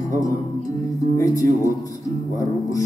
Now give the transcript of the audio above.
Эти вот воробушки.